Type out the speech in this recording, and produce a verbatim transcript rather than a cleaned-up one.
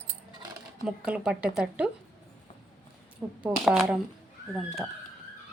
ముక్కలు పట్టేటట్టు ఉప్పు, కారం ఇదంతా.